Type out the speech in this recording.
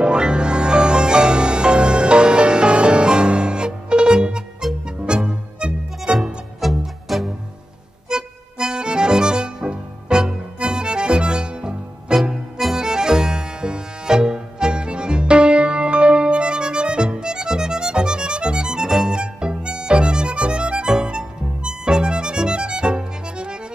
(no speech)